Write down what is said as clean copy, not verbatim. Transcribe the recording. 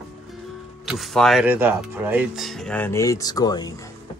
To fire it up, right? And it's going.